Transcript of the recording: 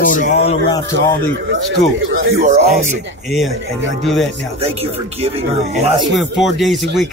Go all around to all the schools. You are awesome. Yeah, and I do that now. Thank you for giving your life. And I swim 4 days a week.